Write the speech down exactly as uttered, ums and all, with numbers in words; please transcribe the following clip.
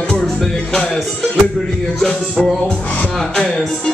First day of class, liberty and justice for all, my ass.